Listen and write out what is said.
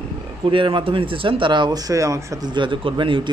কুরিয়ারের মাধ্যমে নিতে চান তারা অবশ্যই আমার সাথে যোগাযোগ করবেন। ইউটিউব।